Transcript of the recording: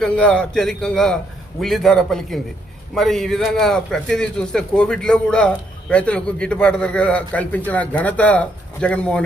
అత్యధికంగా ఉల్లి ధర పలికింది. మరి ఈ విధంగా ప్రతిదీ చూస్తే కోవిడ్లో కూడా రైతులకు గిట్టుబాటు ధర కల్పించిన ఘనత జగన్మోహన్.